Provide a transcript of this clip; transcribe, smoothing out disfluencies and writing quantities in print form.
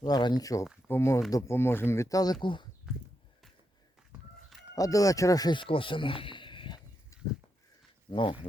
Зараз нічого, допоможемо Віталику. А до вечора ще й скосимо. Ну,